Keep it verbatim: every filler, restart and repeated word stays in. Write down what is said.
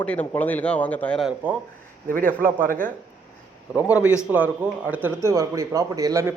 நம்ம குழந்தைகளுக்காக வாங்க தயாராக இருப்போம். இந்த வீடியோ ஃபுல்லாக பாருங்கள், ரொம்ப ரொம்ப யூஸ்ஃபுல்லாக இருக்கும். அடுத்தடுத்து வரக்கூடிய ப்ராப்பர்ட்டி எல்லாமே.